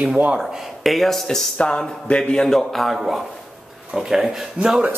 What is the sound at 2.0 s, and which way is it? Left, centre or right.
Speech, centre.